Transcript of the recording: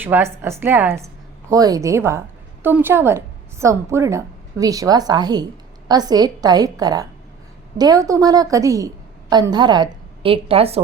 विश्वास असल्यास "होय देवा, तुमच्यावर संपूर्ण विश्वास आहे" असे टाईप करा. देव तुम्हाला कधीही अंधारात एकटा.